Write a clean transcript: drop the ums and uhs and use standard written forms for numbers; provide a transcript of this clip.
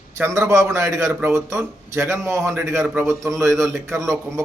చంద్రబాబు నాయుడు గారి ప్రభుత్వం, జగన్మోహన్ రెడ్డి గారి ప్రభుత్వంలో ఏదో లిక్కర్లో.